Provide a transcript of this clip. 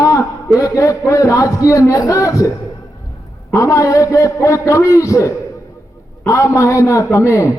એક એક કોઈ રાજકીય નેતા છે, આમાં એક એક કોઈ કવિ છે. આ માહેના તમે.